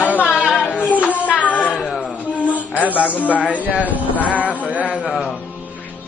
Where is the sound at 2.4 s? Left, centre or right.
Right.